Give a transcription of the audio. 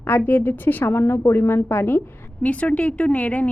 আর দিয়ে দিচ্ছি সামান্য পরিমাণ পানি। মিশ্রণটি একটু নেড়ে।